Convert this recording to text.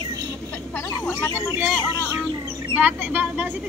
Tiba-tiba Kendek ora anu. Mbak Siti.